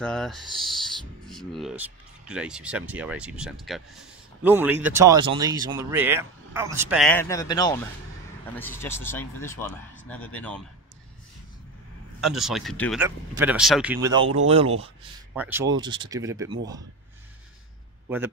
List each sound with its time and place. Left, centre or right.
0.0 s speech: centre
12.2 s speech: centre
14.2 s speech: right
15.3 s speech: centre
18.0 s speech: centre